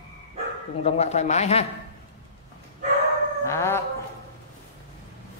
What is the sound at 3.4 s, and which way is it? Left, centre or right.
Speech, centre.